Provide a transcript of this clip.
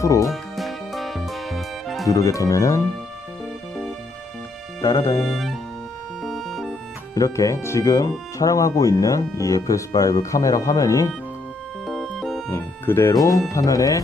2로 누르게 되면은 따라단, 이렇게 지금 촬영하고 있는 이 FS5 카메라 화면이 그대로 화면에